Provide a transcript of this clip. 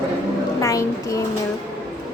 90 ml।